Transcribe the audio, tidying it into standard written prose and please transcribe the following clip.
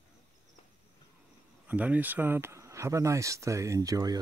And then he said, have a nice day, enjoy your